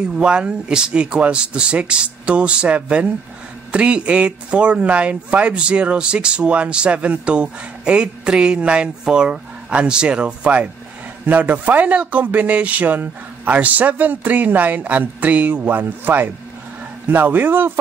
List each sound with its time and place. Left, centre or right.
0.0 s speech: centre; by 17.7 s right